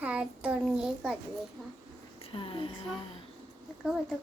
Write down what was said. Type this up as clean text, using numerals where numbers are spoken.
ทาตรงนี้ก่อนเลยค่ะ ค่ะ แล้วก็มาตรง